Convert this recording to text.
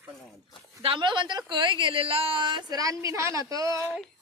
जांभळ म्हणतो खंय गेलेला रान बिन हा ना तोय.